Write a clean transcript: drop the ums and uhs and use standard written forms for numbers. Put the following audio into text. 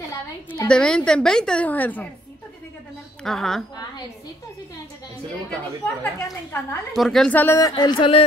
De 20 en 20, dijo Gerson. Ejercito tiene que tener cuidado. Ajá. Ah, Ejercito sí tiene que tener cuidado. No importa que anden en canales. Porque él sale.